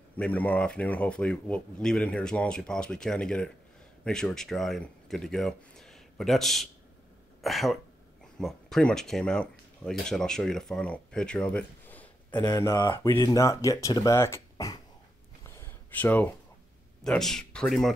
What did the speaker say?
Maybe tomorrow afternoon, hopefully. We'll leave it in here as long as we possibly can to get it, make sure it's dry and good to go. But that's how it, well, pretty much came out. Like I said, I'll show you the final picture of it. And then we did not get to the back. So that's pretty much.